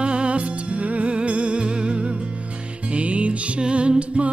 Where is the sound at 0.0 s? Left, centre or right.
Right.